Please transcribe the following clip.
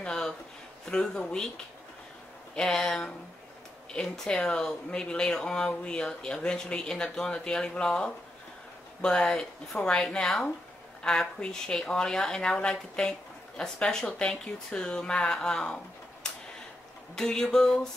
Of through the week, and until maybe later on we eventually end up doing a daily vlog. But for right now, I appreciate all of y'all, and I would like to thank a special thank you to my Do You Boos.